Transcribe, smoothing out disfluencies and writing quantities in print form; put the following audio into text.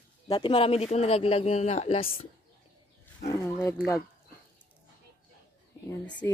Dati marami dito nalaglag na last. Nalaglag. Ayan, si.